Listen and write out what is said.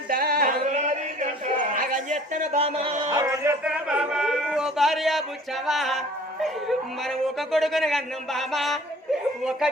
ఆగం చేస్తాను బామా. ఓ భార్య బుచ్చవా, మనం ఒక కొడుకును కన్నాం బామా, ఒక.